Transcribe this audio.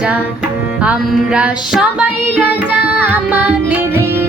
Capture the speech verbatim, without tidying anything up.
আমরা সবাই রাজা আমাদের এই।